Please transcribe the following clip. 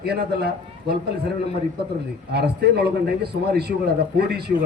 ಏನದಲ್ಲ, ಗೊಲ್ಪಲ್ಲಿ survey number 20ರಲ್ಲಿ ಆ ರಸ್ತೆಯನ್ನು ಒಳಗೊಂಡಂಗೆ ಸುಮಾರು ಇಶ್ಯೂಗಳದ, ಕೋಡಿ ಇಶ್ಯೂಗಳು.